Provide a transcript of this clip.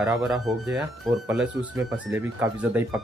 हरा भरा हो गया और प्लस उसमें फसलें भी काफ़ी ज़्यादा ही पक।